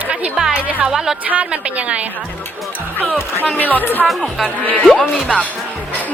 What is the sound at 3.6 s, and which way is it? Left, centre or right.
Speech, left.